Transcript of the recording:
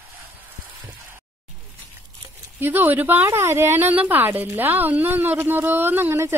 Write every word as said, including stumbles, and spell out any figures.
ഇത് ഒരുപാട് അരയാനൊന്നും പാടില്ല, ഒന്ന് നുറുനുറുന്ന് അങ്ങനെ.